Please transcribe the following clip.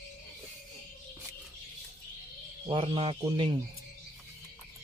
Warna kuning.